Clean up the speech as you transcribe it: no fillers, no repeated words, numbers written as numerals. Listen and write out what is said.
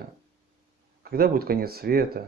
Когда будет конец света?